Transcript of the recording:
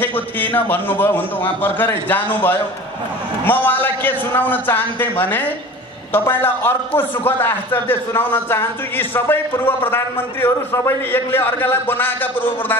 देखेको थिइनँ भन्नुभयो। हुन त उहाँ भर्खरै जानुभयो। म उहाँलाई के सुनाउन चाहन्थेँ भने, तपाईलाई अर्को सुखद आश्चर्य सुनाउन चाहन्छु। यी सबै पूर्व प्रधानमन्त्रीहरू सबैले एकले अर्कालाई बनाएका पूर्व प्रधान।